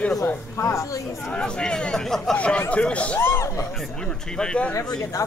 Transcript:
Beautiful. Chanteuse. We were teenagers.